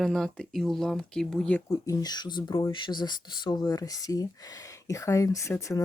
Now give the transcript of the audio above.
Гранати і уламки, і будь-яку іншу зброю, що застосовує Росія, і хай їм все це.